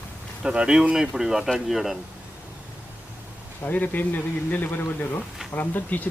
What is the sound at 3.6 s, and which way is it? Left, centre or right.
Speech, left.